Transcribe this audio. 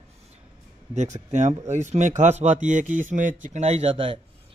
देख सकते हैं आप। इसमें खास बात यह है कि इसमें चिकनाई ज़्यादा है।